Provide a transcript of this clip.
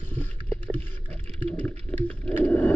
(no speech)